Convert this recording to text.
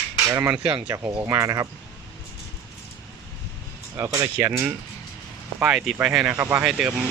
แล้วน้ำมันเครื่องจะหกออกมานะครับ เราก็จะเขียน ป้ายติดไว้ให้นะครับ ว่าให้เติม